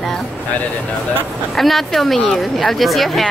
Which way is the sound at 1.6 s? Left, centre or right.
Centre.